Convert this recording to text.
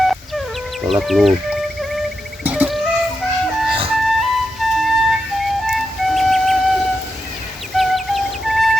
Tolak lu.